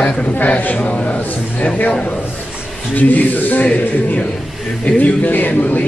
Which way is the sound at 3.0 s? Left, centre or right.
Left.